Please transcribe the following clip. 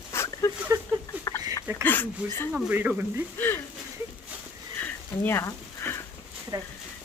약간 좀 불쌍한 브이로그인데? 아니야. 그래.